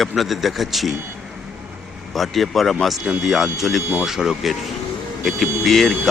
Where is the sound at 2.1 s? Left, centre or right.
Centre.